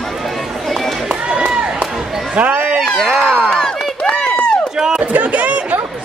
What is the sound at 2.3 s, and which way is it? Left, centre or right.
Run, right.